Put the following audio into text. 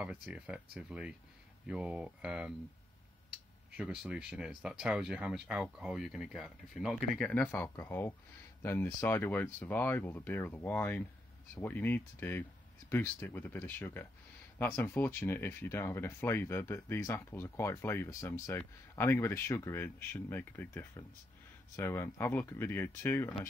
Effectively your sugar solution is. That tells you how much alcohol you're going to get. If you're not going to get enough alcohol, then the cider won't survive, or the beer or the wine. So what you need to do is boost it with a bit of sugar. That's unfortunate if you don't have enough flavour, but these apples are quite flavoursome, so adding a bit of sugar in shouldn't make a big difference. So have a look at video 2 and I